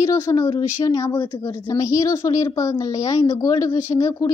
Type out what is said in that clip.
Hero சொன்ன ஒரு விஷயம் ஞாபகத்துக்கு வருது. நம்ம ஹீரோ சொல்லியிருப்பாங்க இல்லையா, இந்த கோல்டு ஃபிஷ்ஷுங்க கூடிய